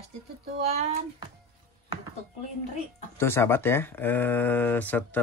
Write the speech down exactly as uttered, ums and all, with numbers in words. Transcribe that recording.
Itu tuan. Itu lindri. Tuh sahabat ya, eh, setelah.